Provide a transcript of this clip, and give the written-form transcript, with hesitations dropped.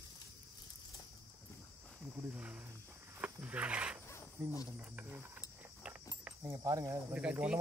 இது குடி க்ளீன் பண்ணிட்டு. நீங்கள் பாருங்கள். இது.